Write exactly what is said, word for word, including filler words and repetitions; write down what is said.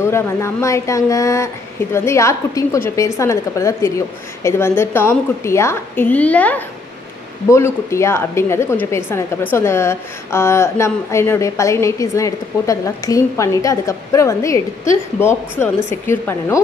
Dora வந்து அம்மா ஆயிட்டாங்க. இது வந்து யார் குட்டின்னு கொஞ்சம் பெருசானதுக்கப்புறம் தான் தெரியும். இது வந்து டாம் குட்டியா இல்லை போலு குட்டியா அப்படிங்கிறது கொஞ்சம் பெருசானதுக்கப்புறம். ஸோ அந்த நம் என்னுடைய பழைய நைட்டிஸ்லாம் எடுத்து போட்டு அதெல்லாம் க்ளீன் பண்ணிவிட்டு அதுக்கப்புறம் வந்து எடுத்து பாக்ஸில் வந்து செக்யூர் பண்ணணும்.